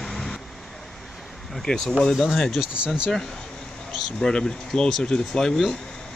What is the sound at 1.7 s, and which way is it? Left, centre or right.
Speech, centre.